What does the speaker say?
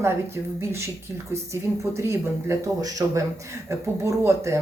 Навіть в більшій кількості він потрібен для того, щоб побороти.